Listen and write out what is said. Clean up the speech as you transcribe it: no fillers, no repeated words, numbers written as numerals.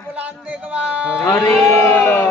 ବୁଲାନ ଦେଖବା। ହରି।